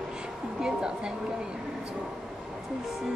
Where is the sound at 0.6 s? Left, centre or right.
Centre.